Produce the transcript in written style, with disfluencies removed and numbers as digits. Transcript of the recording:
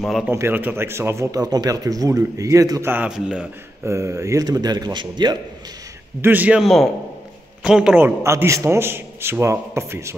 La température تاعك، la température voulue هي اللي تلقاها هي اللي تمدها لك la chaudière. Deuxièmement, contrôle à distance، soit طفي soit.